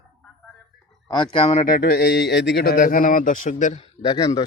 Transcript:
আমার ক্যামেরাটা একটু এইদিকে একটু দেখান আমার দর্শকদের, দেখেন।